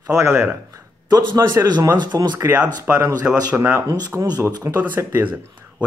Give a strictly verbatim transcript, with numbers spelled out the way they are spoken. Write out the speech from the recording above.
Fala, galera! Todos nós seres humanos fomos criados para nos relacionar uns com os outros, com toda certeza. O